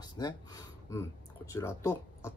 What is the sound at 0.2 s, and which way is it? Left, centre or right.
Speech, centre.